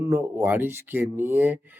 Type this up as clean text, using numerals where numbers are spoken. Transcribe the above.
ওয়ারিশকে নিয়ে।